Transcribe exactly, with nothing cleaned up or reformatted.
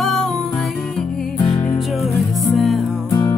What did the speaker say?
Only enjoy the sound.